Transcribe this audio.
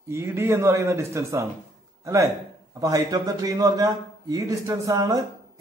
ED എന്ന് പറയുന്ന distance ആണ്, അല്ലേ? അപ്പൊ height of the tree എന്ന് പറഞ്ഞാൽ ഈ ഡിസ്റ്റൻസ് ആണ്.